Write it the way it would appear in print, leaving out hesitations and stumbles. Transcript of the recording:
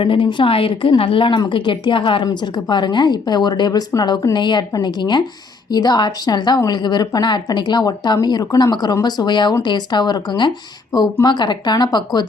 2 நிமிஷம் ஆயிருக்கு. நல்லா நமக்கு கெட்டியாக ஆரம்பிச்சிருக்கு பாருங்கள். இப்போ 1 டேபிள் ஸ்பூன் அளவுக்கு நெய் ஆட் பண்ணிக்கிங்க. இது ஆப்ஷனல் தான், உங்களுக்கு விருப்பம்னா ஆட் பண்ணிக்கலாம். ஒட்டாமல் இருக்கும், நமக்கு ரொம்ப சுவையாகவும் டேஸ்ட்டாகவும் இருக்குங்க. இப்போ உப்புமா கரெக்டான பக்குவத்துக்கு.